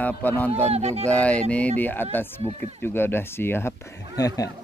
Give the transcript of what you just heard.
Penonton juga ini di atas bukit juga udah siap.